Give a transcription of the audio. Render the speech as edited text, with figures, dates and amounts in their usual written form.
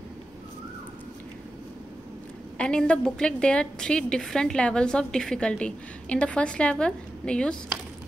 And in the booklet there are three different levels of difficulty. In the first level they use